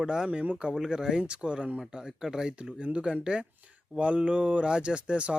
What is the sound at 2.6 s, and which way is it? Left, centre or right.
Speech, right.